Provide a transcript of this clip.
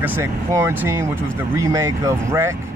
I said, Quarantine, which was the remake of Rec.